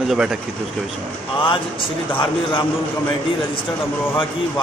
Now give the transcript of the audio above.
जो बैठक की थी उसके विषय में। आज श्री धार्मिक रामधुन कमेटी रजिस्टर्ड अमरोहा की।